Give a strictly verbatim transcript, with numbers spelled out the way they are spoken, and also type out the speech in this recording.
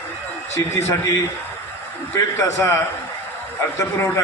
शेतीसाठी उपयुक्त असा अर्थपुरवठा.